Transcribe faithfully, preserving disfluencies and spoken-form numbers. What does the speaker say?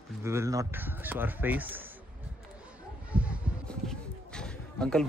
We will not show our face. Uncle.